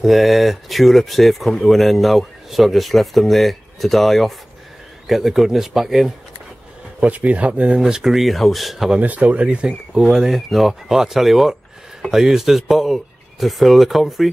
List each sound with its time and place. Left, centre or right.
0.0 s speech: centre
7.1 s speech: right
7.8 s speech: centre
9.0 s speech: right
9.7 s speech: centre